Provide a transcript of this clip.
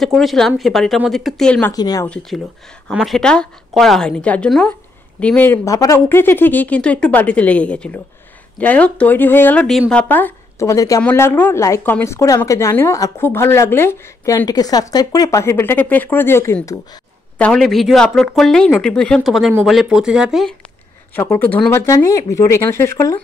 করেছিলাম সে বাটিটার মধ্যে একটু তেল মাখিয়ে নেওয়া উচিত ছিল, আমার সেটা করা হয়নি, যার জন্য ডিমের ভাপাটা উঠেছে ঠিকই, কিন্তু একটু বাটিতে লেগে গেছিলো। যাই হোক, তৈরি হয়ে গেল ডিম ভাপা। তোমাদের কেমন লাগলো লাইক কমেন্টস করে আমাকে জানিও, আর খুব ভালো লাগলে চ্যানেলটিকে সাবস্ক্রাইব করে পাশের বেলটাকে প্রেস করে দিও কিন্তু, তাহলে ভিডিও আপলোড করলেই নোটিফিকেশন তোমাদের মোবাইলে পৌঁছে যাবে। সকলকে ধন্যবাদ জানিয়ে ভিডিওটা এখানে শেষ করলাম।